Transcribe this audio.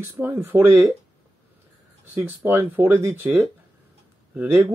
6.4-এ দিচ্ছে।